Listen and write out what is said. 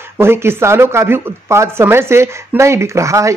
वहीं किसानों का भी उत्पाद समय से नहीं बिक रहा है।